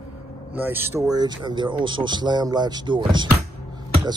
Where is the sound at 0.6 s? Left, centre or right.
Centre.